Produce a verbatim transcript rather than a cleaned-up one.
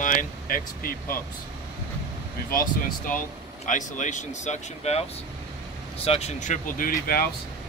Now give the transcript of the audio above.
X P pumps. We've also installed isolation suction valves, suction triple duty valves,